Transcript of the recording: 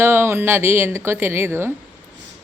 ఉన్నది, ఎందుకో తెలియదు.